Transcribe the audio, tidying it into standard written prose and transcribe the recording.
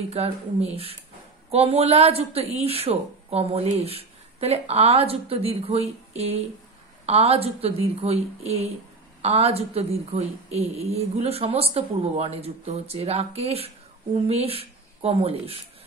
ইকার উমেশ। কমলা যুক্ত ঈশ কমলেশ। তাহলে আ যুক্ত দীর্ঘই এ, আ যুক্ত দীর্ঘই এ, আ যুক্ত দীর্ঘই এ, এগুলো সমস্ত পূর্ববর্ণে যুক্ত হচ্ছে। রাকেশ, উমেশ, কমলেশ।